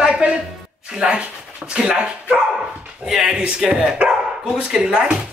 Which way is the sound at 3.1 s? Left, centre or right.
Centre.